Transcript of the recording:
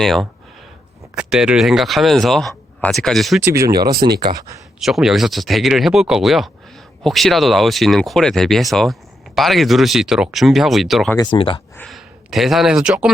해요. 그때를 생각하면서 아직까지 술집이 좀 열었으니까 조금 여기서 더 대기를 해볼 거고요. 혹시라도 나올 수 있는 콜에 대비해서 빠르게 누를 수 있도록 준비하고 있도록 하겠습니다. 대산에서 조금